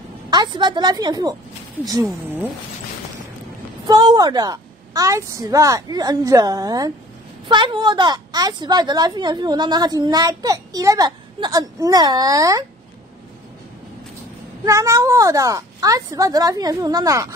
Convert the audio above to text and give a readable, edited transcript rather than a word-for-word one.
1 2 3 4 5 Forward 1 2 日人 5 forward 1 2 3 4 5 6 7 8 9 10 11 9 9 Word 1 2 3 4 5 6。